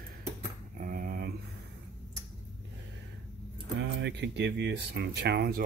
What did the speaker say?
I could give you some challenge.